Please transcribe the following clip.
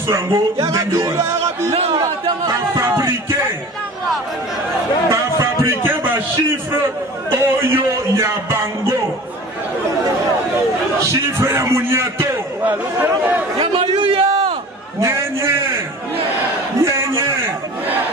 Yango ndenge wana bafabriquer bachiffre oyo ya bango, chiffre ya muniato. Ya mayuya. Nyenye nyenye.